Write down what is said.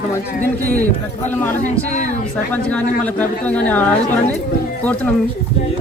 దీనికి ప్రతిఫలం ఆలోచించి సర్పంచ్ కానీ మళ్ళీ ప్రభుత్వం కానీ ఆదుకోవాలని కోరుతున్నాం.